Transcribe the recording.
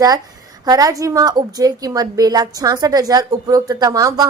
હરાજીમાં ઉપજેલ કિંમત 2,66,000. ઉપરોક્ત તમામ.